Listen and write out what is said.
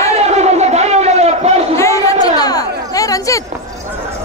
Ranjit.